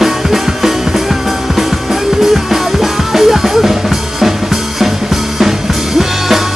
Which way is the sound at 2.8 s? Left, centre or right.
Centre.